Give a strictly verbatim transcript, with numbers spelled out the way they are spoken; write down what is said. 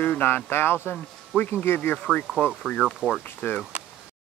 nine thousand. We can give you a free quote for your porch too.